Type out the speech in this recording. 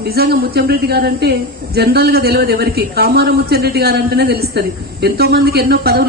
నిజంగా ముత్యంరెడ్డి గారు అంటే జనరల్ గా తెలియదు ఎవరికి, కామారం ముత్యంరెడ్డి గారు అంటేనే తెలుస్తుంది. ఎంతో మందికి ఎన్నో పదవులు.